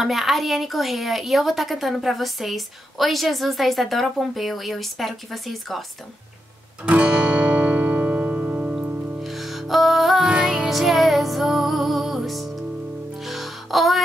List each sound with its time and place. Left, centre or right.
0.0 s a woman's voice: centre
6.8 s music: centre
9.2 s music: centre